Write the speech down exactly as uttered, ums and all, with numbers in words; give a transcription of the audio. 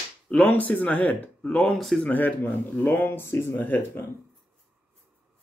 Long season ahead. Long season ahead, man. Long season ahead, man.